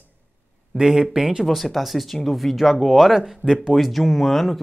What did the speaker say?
De repente você está assistindo o vídeo agora, depois de um ano que